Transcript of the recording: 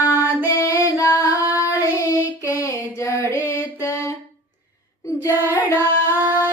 दे नाली के जड़ित जड़ा।